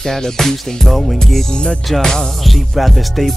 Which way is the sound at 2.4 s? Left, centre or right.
Centre.